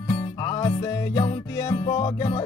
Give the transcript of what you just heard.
Hace ya un tiempo que no